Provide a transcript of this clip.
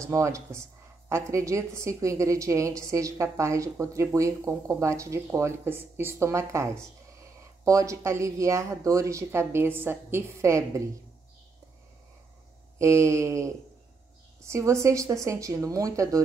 Antiespasmódicas, acredita-se que o ingrediente seja capaz de contribuir com o combate de cólicas estomacais. Pode aliviar dores de cabeça e febre. Se você está sentindo muita dor